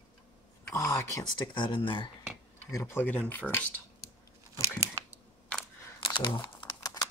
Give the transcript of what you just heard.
Oh, I can't stick that in there. I gotta plug it in first. Okay. So.